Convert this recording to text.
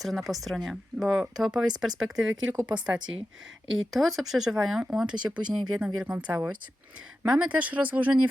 Strona po stronie, bo to opowieść z perspektywy kilku postaci i to, co przeżywają, łączy się później w jedną wielką całość. Mamy też rozłożenie.